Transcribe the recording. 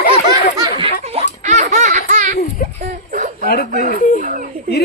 அடுத்து.